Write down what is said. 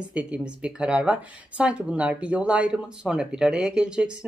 Dediğimiz bir karar var. Sanki bunlar bir yol ayrımı, sonra bir araya geleceksiniz.